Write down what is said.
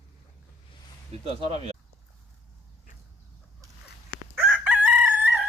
일단 사람이.